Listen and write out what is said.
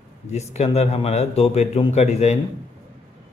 जिसके अंदर हमारा 2 बेडरूम का डिज़ाइन।